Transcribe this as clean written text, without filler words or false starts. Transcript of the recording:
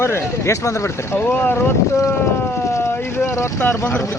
ಎಷ್ಟು ಬಂದ್ರೆ ಬಿಡ್ತೀರಿ? ಅವು 65, 66 ಬಂದ್ರೆ.